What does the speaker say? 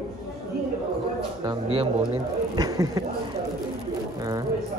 Están bien bonitos. Ah.